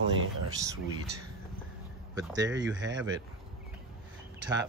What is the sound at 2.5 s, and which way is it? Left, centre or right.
Speech, right.